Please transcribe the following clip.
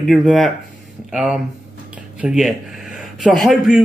Do that. So yeah. So I hope you